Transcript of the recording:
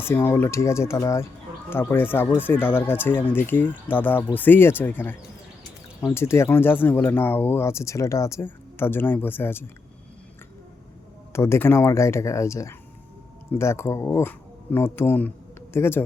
সীমা বললো ঠিক আছে তাহলে আয়। তারপরে এসে আবার সেই দাদার কাছেই আমি দেখি দাদা বসেই আছে ওইখানে। আমি বলছি তুই এখনও যাসনি? বলে না, ও আছে, ছেলেটা আছে, তার জন্য আমি বসে আছি। তো দেখে না আমার গাড়িটাকে, এই যে দেখো, ও নতুন, দেখেছো?